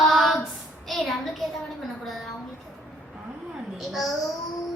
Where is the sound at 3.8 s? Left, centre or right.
Centre.